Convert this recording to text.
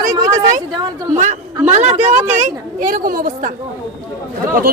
কইতে চাই, মালা দেওয়াতেই এরকম অবস্থা। কত?